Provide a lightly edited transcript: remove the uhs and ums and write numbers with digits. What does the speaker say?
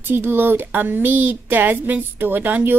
To load a Mii that has been stored on your